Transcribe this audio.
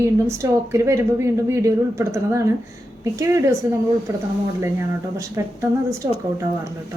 വീണ്ടും സ്റ്റോക്കിൽ വരുമ്പോൾ വീണ്ടും വീഡിയോയിൽ ഉൾപ്പെടുത്തുന്നതാണ്. മിക്ക വീഡിയോസിലും നമ്മൾ ഉൾപ്പെടുത്തുന്ന മോഡൽ തന്നെയാണ് കേട്ടോ. പക്ഷെ പെട്ടെന്ന് അത് സ്റ്റോക്ക് ഔട്ട് ആവാറുണ്ട് കേട്ടോ.